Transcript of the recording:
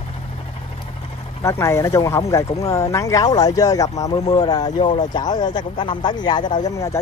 Đất này nói chung không rồi cũng nắng gáo lại chứ gặp mà mưa mưa là vô là chở chắc cũng cả 5 tấn ra chứ đâu dám chở.